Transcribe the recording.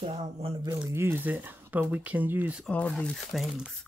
So I don't want to really use it, but we can use all these things.